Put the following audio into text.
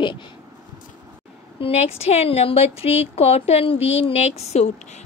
Next है number 3 cotton V neck suit.